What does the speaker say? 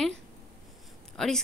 और इस।